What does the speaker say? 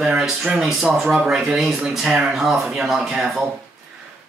They're extremely soft rubbery, could easily tear in half if you're not careful.